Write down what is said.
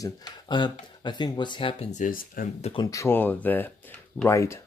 I think what happens is the controller, the right